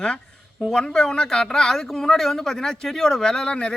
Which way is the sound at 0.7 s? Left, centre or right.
Centre.